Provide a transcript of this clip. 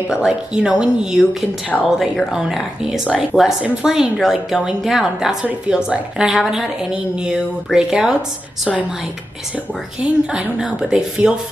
But like, you know, when you can tell that your own acne is like less inflamed or like going down, that's what it feels like. And I haven't had any new breakouts, so I'm like, is it working? I don't know, but they feel